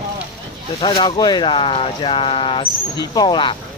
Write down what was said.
食菜头粿啦，食鱼脯啦。